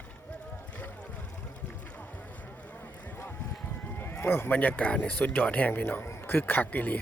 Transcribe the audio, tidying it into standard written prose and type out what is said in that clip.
โอ้ บรรยากาศนี่สุดยอดแฮงพี่น้อง คึกคักอีหลี